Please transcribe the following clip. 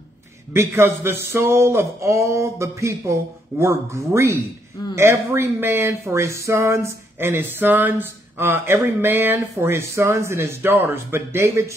Because the soul of all the people were grieved, every man for his sons and his sons, every man for his sons and his daughters. But David